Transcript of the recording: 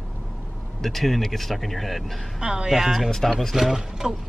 The tune that gets stuck in your head. Oh, yeah. Nothing's going to stop us now. Oh.